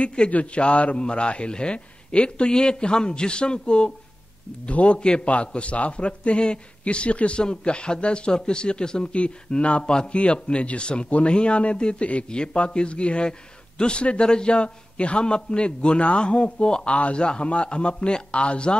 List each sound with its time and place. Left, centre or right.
0.0 s a man's voice: centre